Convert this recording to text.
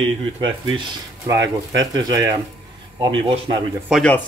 Mélyhűtve friss vágott petrezselyem, ami most már ugye fagyaszt.